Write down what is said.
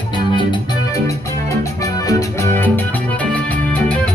(no speech)